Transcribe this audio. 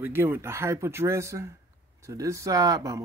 Begin with the Hyperdressing to this side, but I'm